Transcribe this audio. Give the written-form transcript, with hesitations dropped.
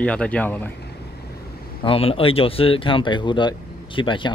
1号再见，拜拜。然后我们的2194看北湖的700线。